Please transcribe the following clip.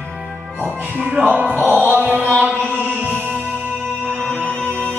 明らかなり。